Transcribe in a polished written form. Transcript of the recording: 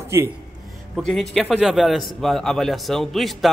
Por quê? Porque a gente quer fazer a avaliação do estado.